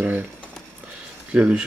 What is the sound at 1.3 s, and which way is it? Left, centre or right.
Speech, centre.